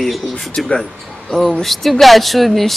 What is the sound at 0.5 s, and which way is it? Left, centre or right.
Speech, centre.